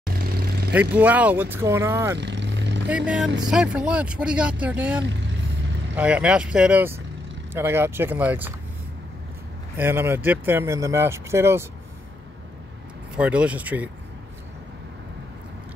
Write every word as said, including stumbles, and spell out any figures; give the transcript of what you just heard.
Hey, Blue Owl, what's going on? Hey, man, it's time for lunch. What do you got there, Dan? I got mashed potatoes and I got chicken legs. And I'm gonna dip them in the mashed potatoes for a delicious treat.